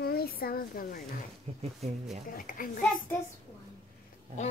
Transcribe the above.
Only some of them are not. Yeah. Like, I'm Except this one.